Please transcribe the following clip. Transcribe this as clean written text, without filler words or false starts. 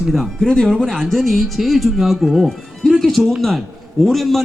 그래도 여러분의 안전이 제일 중요하고 이렇게 좋은 날 오랜만에.